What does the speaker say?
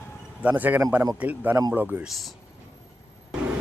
Dhanasekharan പനമുക്കിൽ, Dhanam bloggers.